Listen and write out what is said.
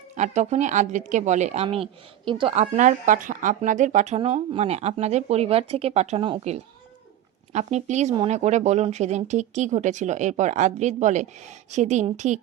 আর তখনই আদ্রিতকে বলে, আমি কিন্তু আপনাদের পাঠানো, মানে আপনাদের পরিবার থেকে পাঠানো উকিল, আপনি প্লিজ মনে করে বলুন সেদিন ঠিক কী ঘটেছিল। এরপর আদ্রিত বলে, সেদিন ঠিক।